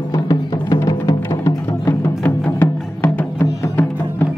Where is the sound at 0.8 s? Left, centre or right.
Left.